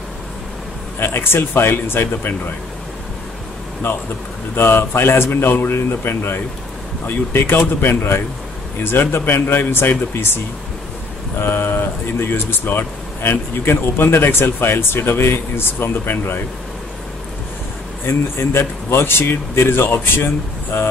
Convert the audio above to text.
Excel file inside the pen drive. Now the file has been downloaded in the pen drive. Now you take out the pen drive, insert the pen drive inside the PC in the USB slot, and you can open that Excel file straight away from the pen drive. In that worksheet there is an option.